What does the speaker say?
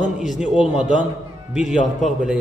İzni olmadan bir yarpaq belə.